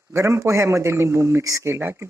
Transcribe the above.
गरम पोह्यामध्ये लिंबू मिक्स केला की.